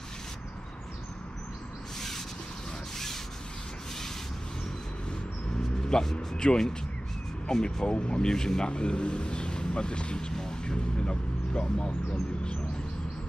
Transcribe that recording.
Right. That joint on my pole, I'm using that as my distance marker, and I've got a marker on the other side.